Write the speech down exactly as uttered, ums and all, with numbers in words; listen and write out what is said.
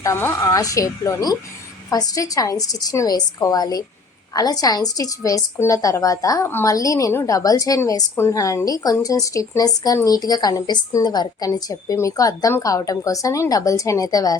ఆ షేప్లోని first chain స్టిచ్ని వేసుకోవాలి. అలా చైన్ స్టిచ్ వేసుకున్న తర్వాత మళ్ళీ నేను డబల్ చైన్ వేసుకుంటున్నానండి. కొంచెం స్టిఫ్నెస్గా నీట్గా కనిపిస్తుంది వర్క్ అని చెప్పి మీకు అర్థం కావటం కోసం నేను డబల్ చైన్ అయితే వేస్తాను.